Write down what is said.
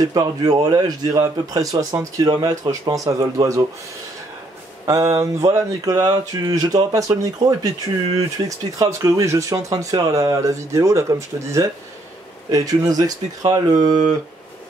Sépare du relais, je dirais à peu près 60 km, je pense, à vol d'oiseau. Voilà Nicolas, je te repasse le micro et puis tu expliqueras, parce que oui, je suis en train de faire la vidéo, là, comme je te disais, et tu nous expliqueras le.